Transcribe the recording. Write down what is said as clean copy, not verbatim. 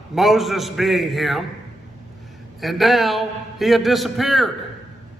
Moses being him, and now he had disappeared.